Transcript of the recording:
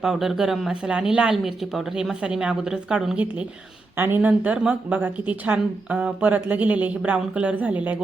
Powder, गरम मसाला आणि लाल मिरची पावडर हे मसाले मी अगोदरच काढून घेतले. आणि नंतर मग बघा किती छान परतलं गेलेले, हे ब्राऊन कलर झालेला आहे.